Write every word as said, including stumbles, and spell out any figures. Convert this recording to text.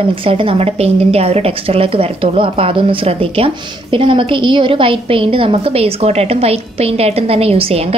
മിക്സായിട്ട് നമ്മുടെ പെയിൻറ്റിന്റെ ആ ഒരു ടെക്സ്ചറിലേക്ക് വരത്തുള്ളൂ. അപ്പോൾ അതൊന്ന് ശ്രദ്ധിക്കാം. പിന്നെ നമുക്ക് ഈ ഒരു വൈറ്റ് പെയിൻറ്റ് നമുക്ക് ബേസ് കോട്ടായിട്ടും വൈറ്റ് പെയിൻറ്റായിട്ടും തന്നെ യൂസ് ചെയ്യാം.